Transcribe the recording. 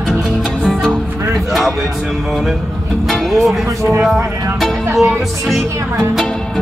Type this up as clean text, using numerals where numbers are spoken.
I wait till morning, oh, before I go to sleep.